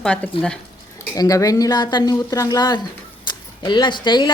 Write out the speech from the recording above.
பார்த்துக்குங்க. எங்கள் வெண்ணிலா தண்ணி ஊற்றுறாங்களா, எல்லாம் ஸ்டைலாக.